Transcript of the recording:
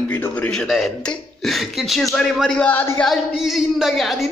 Un video precedente che ci saremmo arrivati, i sindacati.